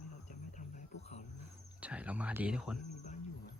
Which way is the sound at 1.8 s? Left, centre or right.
Centre.